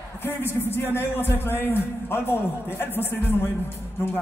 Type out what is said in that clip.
Okay, vi skal få de her naboer til at klage. Aalborg, det er alt for stille normalt. Nogle gange.